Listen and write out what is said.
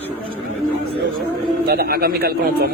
অনুষ্ঠানে মেতে উঠেছে। দাদা, আগামীকাল কোনো।